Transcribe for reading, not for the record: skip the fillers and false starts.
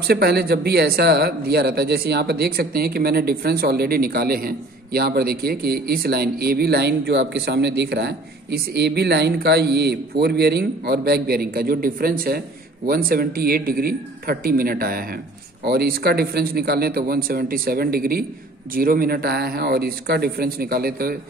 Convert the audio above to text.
सबसे पहले जब भी ऐसा दिया रहता है, जैसे यहाँ पर देख सकते हैं कि मैंने डिफरेंस ऑलरेडी निकाले हैं। यहाँ पर देखिए कि इस line AB line जो आपके सामने दिख रहा है, इस AB line का ये फोर बियरिंग और बैक बियरिंग का जो डिफरेंस है 178 डिग्री 30 मिनट आया है। और इसका डिफरेंस निकालें तो 177 डिग्री 0 मिनट आया है। और इसका डिफरेंस निकालें तो